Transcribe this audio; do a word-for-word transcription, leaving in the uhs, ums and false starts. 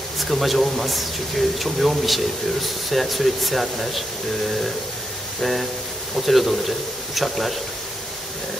Sıkılmaca olmaz. Çünkü çok yoğun bir şey yapıyoruz. Seyahat, sürekli seyahatler e, ve otel odaları, uçaklar. E,